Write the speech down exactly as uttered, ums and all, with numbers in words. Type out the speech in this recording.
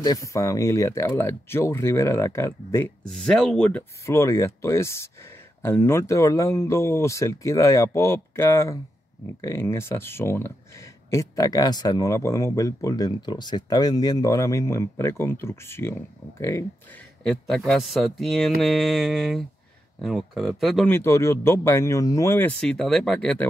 De familia, te habla Joe Rivera de acá de Zellwood, Florida. Esto es al norte de Orlando, cerquita de Apopka, okay, en esa zona. Esta casa no la podemos ver por dentro. Se está vendiendo ahora mismo en preconstrucción. Okay. Esta casa tiene tres dormitorios, dos baños, nueve citas de paquete.